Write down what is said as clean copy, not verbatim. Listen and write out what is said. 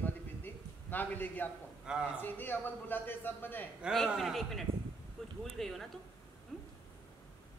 वाली बिंदी ना मिलेगी आपको। हाँ। ऐसे नहीं अवल बुलाते सब मने। एक मिनट, एक मिनट, कुछ भूल गई हो ना तुम?